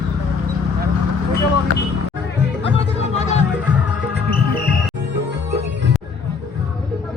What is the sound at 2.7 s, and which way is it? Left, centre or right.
Music, left.